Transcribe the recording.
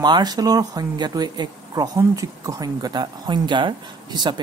মাৰ্শ্বেলৰ সংজ্ঞাটোৱে এক গ্ৰহণযোগ্য সংজ্ঞাৰ হিচাপে।